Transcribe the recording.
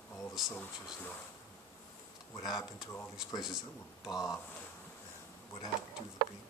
All the soldiers left. What happened to all these places that were bombed, and what happened to the people.